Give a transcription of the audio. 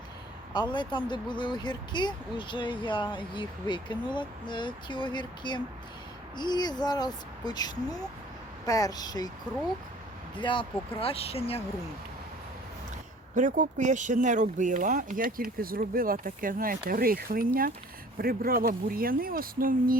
Але там, де були огірки, вже я їх викинула, ті огірки. І зараз почну перший крок для покращення ґрунту. Перекопку я ще не робила, я тільки зробила таке, знаєте, рихлення, прибрала бур'яни основні.